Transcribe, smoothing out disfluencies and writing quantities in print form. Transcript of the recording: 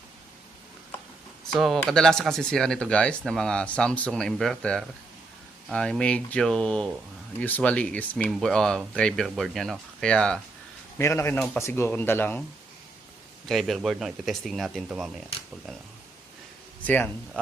So, kadalasan kasi sira nito guys ng mga Samsung na inverter ay medyo usually is main board, oh, driver board niya, no. Kaya meron na rin naman pasigurong dalang driver board, no. Ite-testing natin to mamaya pag ano. So yan.